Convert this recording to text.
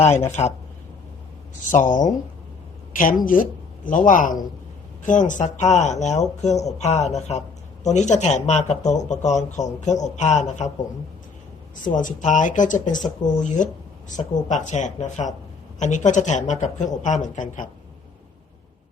ได้นะครับ 2. แคมยึดระหว่างเครื่องซักผ้าแล้วเครื่องอบผ้านะครับ ตัวนี้จะแถมมากับตัวอุปกรณ์ของเครื่องอบผ้านะครับผม ส่วนสุดท้ายก็จะเป็นสกรูยึดสกรูปากแฉกนะครับ อันนี้ก็จะแถมมากับเครื่องอบผ้าเหมือนกันครับ